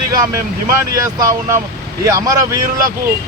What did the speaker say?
మేము డిమాండ్ చేస్తూ ఉన్నాం. ఈ అమరవీరులకు.